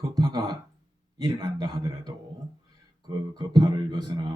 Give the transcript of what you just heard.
급파가 일어난다 하더라도 그 급파를 벗어나.